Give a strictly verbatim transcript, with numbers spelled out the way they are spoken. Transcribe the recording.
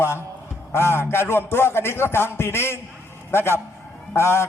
อ่าการรวมตัวกันอีกครั้งทีนี้นะครับอ่า